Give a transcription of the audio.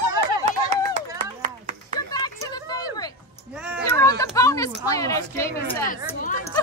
You're back to the favorite. You're on the bonus plan, as Jamie says.